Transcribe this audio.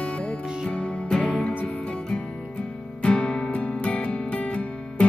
Affection and defeat.